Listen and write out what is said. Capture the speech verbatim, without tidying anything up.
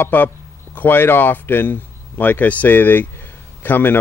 Pop up quite often. Like I say, they come in a